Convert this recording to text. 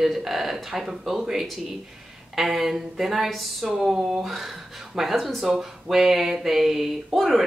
A type of Earl Grey tea, and then I saw, my husband saw where they order it.